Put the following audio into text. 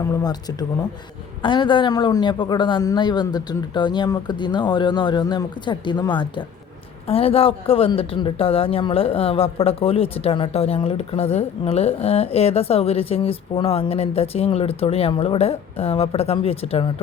നമ്മൾ മറിച്ചിട്ടിക്കണു. അങ്ങനെ ഇതാ നമ്മൾ ഉണ്ണിയപ്പം കൂടെ നന്നായി വെന്തിട്ടുണ്ട് കേട്ടോ. ഇനി നമുക്ക് ഇതിൽ നിന്ന് ഓരോന്ന് ഓരോന്ന് നമുക്ക് ചട്ടിയിൽ നിന്ന് മാറ്റാം. അങ്ങനെ ഇതാ ഒക്കെ വെന്തിട്ടുണ്ട് കേട്ടോ. അതാ നമ്മൾ പപ്പടക്കോല് വെച്ചിട്ടാണ് കേട്ടോ ഞങ്ങൾ എടുക്കണത്. നിങ്ങൾ ഏതാ സൗകര്യം വെച്ചെങ്കിൽ സ്പൂണോ അങ്ങനെ എന്താ വെച്ചാൽ നിങ്ങൾ എടുത്തോളൂ. നമ്മളിവിടെ പപ്പടക്കമ്പി വെച്ചിട്ടാണ് കേട്ടോ.